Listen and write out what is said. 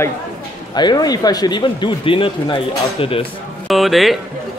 I don't know if I should even do dinner tonight after this. So, Dek.